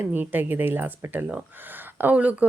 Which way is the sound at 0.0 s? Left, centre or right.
Right.